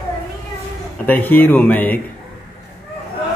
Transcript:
आता ही रूम आहे एक.